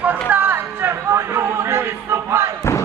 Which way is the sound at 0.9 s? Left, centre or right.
Right.